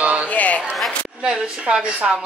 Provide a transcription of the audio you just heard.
Yeah. No, the Chicago sandwich.